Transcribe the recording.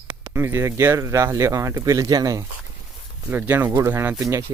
અમે ઘેર રાહ લેવા માટે પેલે જેણે પેલો જેણું ઘોડો હેણા તો ત્યાં.